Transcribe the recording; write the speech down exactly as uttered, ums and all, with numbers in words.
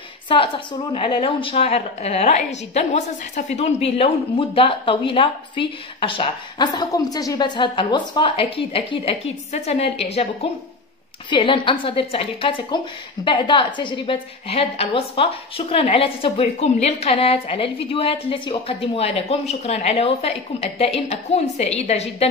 ستحصلون على لون شعر رائع جدا وستحتفظون باللون مدة طويلة في الشعر. أنصحكم بتجربة هذه الوصفة، أكيد أكيد أكيد ستنال إعجابكم. فعلا أنتظر تعليقاتكم بعد تجربة هذه الوصفة. شكرا على تتبعكم للقناة، على الفيديوهات التي أقدمها لكم، شكرا على وفائكم الدائم، أكون سعيدة جدا.